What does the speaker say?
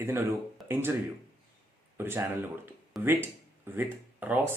ഇതിനൊരു ഇന്റർവ്യൂ ഒരു ചാനലിന് കൊടുത്തു. വിറ്റ് വിത്ത് റോസ്.